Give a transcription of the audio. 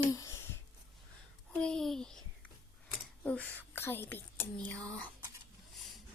Oley. Uf, kaybettim ya.